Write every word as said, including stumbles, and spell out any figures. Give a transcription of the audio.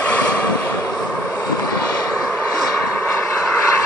(no speech)